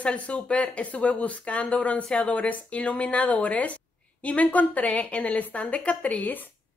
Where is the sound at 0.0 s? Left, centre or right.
Left.